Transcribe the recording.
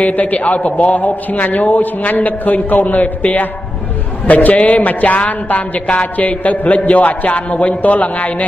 ទៅគេឲ្យបបរហូបឆ្ងាញ់ អូឆ្ងាញ់ នឹកឃើញកូននៅផ្ទះ បច្ចេមួយចានតាមចកាជែកទៅ ផ្លិចយកអាចារ្យមកវិញទល់ថ្ងៃនេះ។